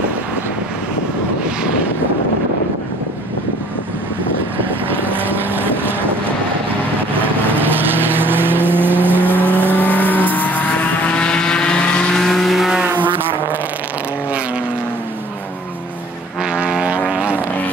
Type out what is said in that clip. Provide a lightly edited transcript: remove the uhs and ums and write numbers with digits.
(no speech)